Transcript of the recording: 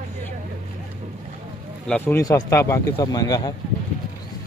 लहसुन ही सस्ता, बाकी सब महंगा है।